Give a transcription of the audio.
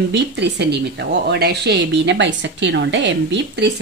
MB 3 centimetre. O O dash A ബിനെ bisect ചെയ്യണോണ്ട് MB 3.